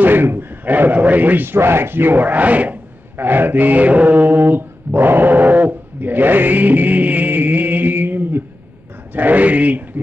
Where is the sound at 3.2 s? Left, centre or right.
Right.